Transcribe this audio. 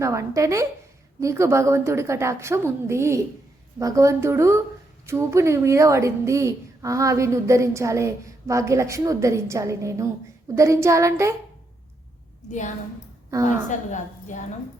అంటేనే నీకు భగవంతుడి కటాక్షం ఉంది, భగవంతుడు చూపు నీ మీద పడింది. ఆహా, వీడిని ఉద్ధరించాలి, భాగ్యలక్ష్మిని ఉద్ధరించాలి. నేను ఉద్ధరించాలంటే ధ్యానం. పైసలు కాదు, ధ్యానం.